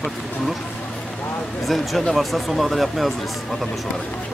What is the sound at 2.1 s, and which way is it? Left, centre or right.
Speech, centre.